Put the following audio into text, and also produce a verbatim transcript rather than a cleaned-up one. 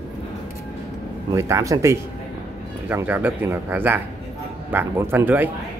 mười tám xăng ti mét. Dòng dao Đức thì nó khá dài, bản bốn phân rưỡi.